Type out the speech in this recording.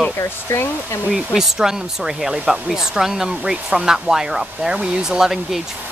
Take our string and we strung them, sorry Haley, but we strung them right from that wire up there. We use 11 gauge.